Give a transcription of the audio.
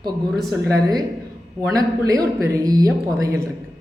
இப்போ குரு சொல்கிறாரு, உனக்குள்ளே ஒரு பெரிய புதையல் இருக்குது.